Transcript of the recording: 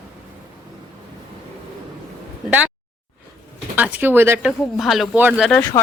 আজকে ওয়েদারটা খুব ভালো, পর্দাটা।